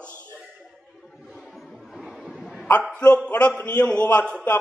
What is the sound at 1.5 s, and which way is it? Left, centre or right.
Music, centre.